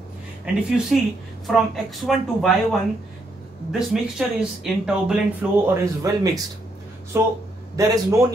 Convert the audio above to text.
And if you see from x1 to y1, this mixture is in turbulent flow or is well mixed. So there is no